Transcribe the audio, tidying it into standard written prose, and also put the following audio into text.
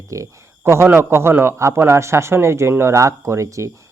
কখনো কখনো আপনার শাসনের জন্য রাগ করেছি।